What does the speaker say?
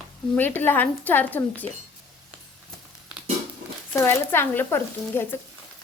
मीठ लहान 4 चमचे. सगळ्याला चांगलं परतून घ्यायचं.